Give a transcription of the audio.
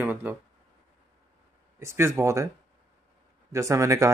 मतलब स्पेस बहुत है। जैसा मैंने कहा।